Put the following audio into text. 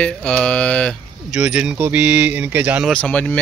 जो जिनको भी इनके जानवर समझ में।